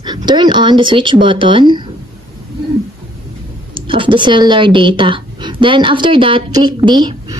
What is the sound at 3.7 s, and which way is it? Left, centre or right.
Speech, right.